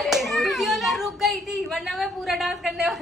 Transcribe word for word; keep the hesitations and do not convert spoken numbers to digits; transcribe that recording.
Video ना रुक गई थी, वरना मैं पूरा डांस करने वाली।